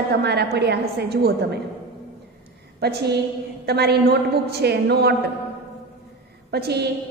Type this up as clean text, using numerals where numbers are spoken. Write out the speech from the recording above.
તમારા પડ્યા હશે, જુઓ તમે. પછી તમારી નોટબુક છે, નોટ. પછી.